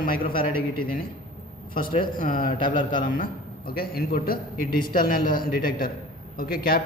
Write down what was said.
ಮೈಕ್ರೋಫ್ಯಾರಡಿಗೆ ಇಟ್ಟಿದ್ದೀನಿ first tabular ಕಾಲಮ್ನ. Okay, input ಈ ಡಿಜಿಟಲ್ನೆಲ್ಲ detector. Okay, cap.